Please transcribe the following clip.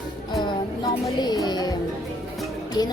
Normally.